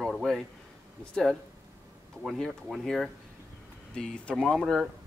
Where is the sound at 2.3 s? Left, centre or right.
Centre.